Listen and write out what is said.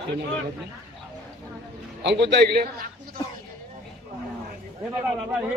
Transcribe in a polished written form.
अंकुशदा इकडे.